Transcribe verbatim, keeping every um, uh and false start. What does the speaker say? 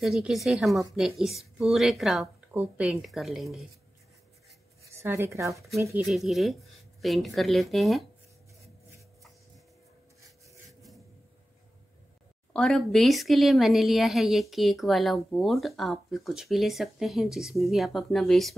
तरीके से हम अपने इस पूरे क्राफ्ट को पेंट कर लेंगे। सारे क्राफ्ट में धीरे धीरे पेंट कर लेते हैं। और अब बेस के लिए मैंने लिया है ये केक वाला बोर्ड। आप कुछ भी ले सकते हैं जिसमें भी आप अपना बेस।